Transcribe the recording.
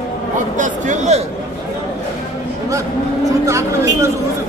Bittasi keldi. Nima? Cho'nta aqlim yetmasa o'zi.